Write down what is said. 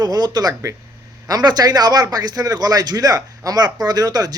সার্বভৌমত্ব লাগবে। আমরা চাই না আবার পাকিস্তানের গলায় ঝুইলা আমরা পরাধীনতার।